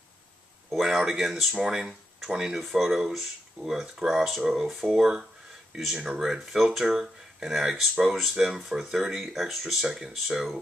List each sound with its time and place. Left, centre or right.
0.7 s speech: centre
6.2 s speech: centre